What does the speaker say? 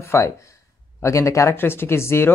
5. Again, the characteristic is 0.